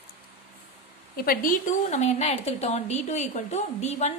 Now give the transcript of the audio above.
இப்போ D2 நம்ம என்ன எடுத்துக்கிட்டோம்? D2 equal to D1.